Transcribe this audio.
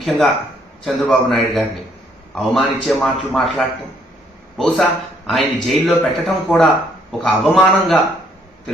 ముఖ్యంగా చంద్రబాబు నాయుడు గారిని అవమానించే మాటలు మాట్లాడటం, బహుశా ఆయన్ని జైల్లో పెట్టడం కూడా ఒక అవమానంగా.